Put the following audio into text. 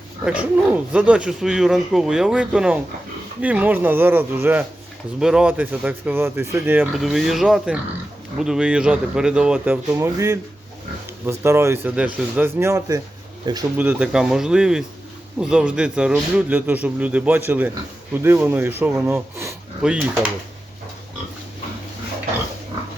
Так що, ну, задачу свою ранкову я виконав, і можна зараз вже збиратися, так сказати. Сьогодні я буду виїжджати, передавати автомобіль. Постараюся дещо зазняти, якщо буде така можливість. Ну, завжди це роблю для того, щоб люди бачили, куди воно і що воно поїхало.